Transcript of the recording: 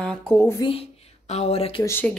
Couve, a hora que eu cheguei.